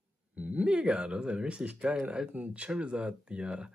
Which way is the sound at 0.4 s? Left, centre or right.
Right.